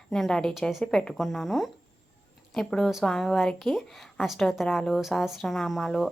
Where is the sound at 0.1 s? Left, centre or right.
Centre.